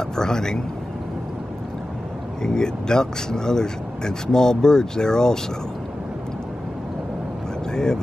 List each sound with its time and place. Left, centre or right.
0.2 s speech: centre
2.4 s speech: centre
7.7 s speech: centre